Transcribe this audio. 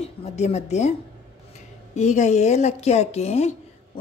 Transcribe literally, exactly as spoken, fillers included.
ಮಧ್ಯೆ ಮಧ್ಯೆ. ಈಗ ಏಲಕ್ಕಿ ಹಾಕಿ.